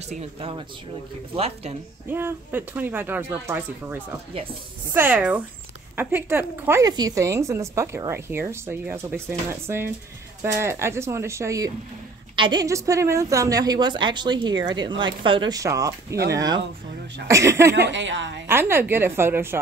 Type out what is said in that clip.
Seen it though. It's really cute. Lefton. Yeah, but $25 is a little pricey for resale. Yes. So I picked up quite a few things in this bucket right here, so you guys will be seeing that soon. But I just wanted to show you. I didn't just put him in the thumbnail. He was actually here. I didn't like Photoshop, you know. No Photoshop. No AI. I'm no good at Photoshop.